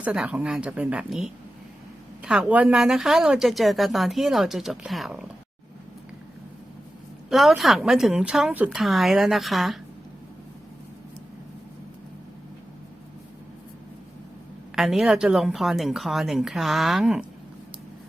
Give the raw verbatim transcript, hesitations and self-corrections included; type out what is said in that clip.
ษณะของงานจะเป็นแบบนี้ ถักวนมานะคะ เราจะเจอกันตอนที่เราจะจบแถว เราถักมาถึงช่องสุดท้ายแล้วนะคะ อันนี้เราจะลงพอหนึ่งคอหนึ่งครั้ง